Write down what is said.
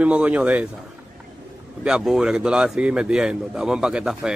Mismo dueño de esa. No te apures, que tú la vas a seguir metiendo. Estamos en paqueta fea.